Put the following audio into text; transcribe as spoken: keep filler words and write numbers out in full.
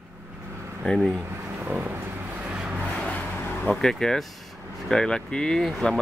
Nah, ini. Oh. Oke guys, sekali lagi selamat.